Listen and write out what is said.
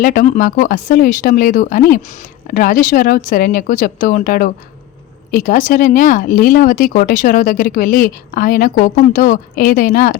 వెళ్ళటం మాకు అస్సలు ఇష్టం లేదు అని రాజేశ్వరరావు శరణ్యకు చెప్తూ ఉంటాడు. ఇక శరణ్య లీలావతి కోటేశ్వరరావు దగ్గరికి వెళ్ళి ఆయన కోపంతో ఏదైనా